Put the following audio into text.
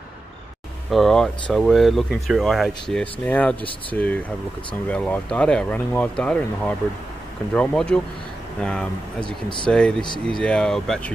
Alright, so we're looking through IHDS now just to have a look at some of our live data, our running live data in the hybrid control module. As you can see, this is our battery.